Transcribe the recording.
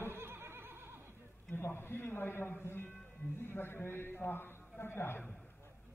Et par Phil Lancing, les Zigzag Bay par Cap.